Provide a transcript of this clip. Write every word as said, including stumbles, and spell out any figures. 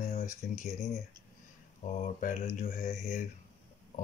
है और skin caring है, और पैरेलल जो है हेयर।